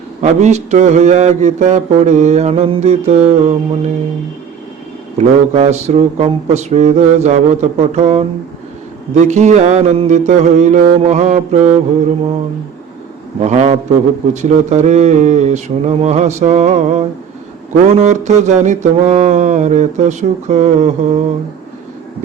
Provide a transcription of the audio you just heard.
আবিষ্ট হইয়া গীতা পড়ে আনন্দিত মনে। পুলকাশ্রু কম্প স্বেদ যাবত পঠন, দেখি আনন্দিত হইল মহাপ্রভুর মন। মহাপ্রভু পুছিল তারে, শোন মহাশয়, কোন অর্থ জানি তোমার এত সুখ হয়?